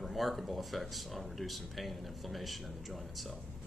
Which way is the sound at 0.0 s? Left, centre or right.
Centre.